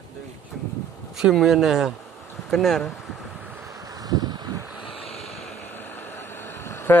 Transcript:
Phim ini ha. Kner.